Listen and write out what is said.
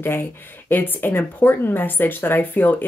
Today. It's an important message that I feel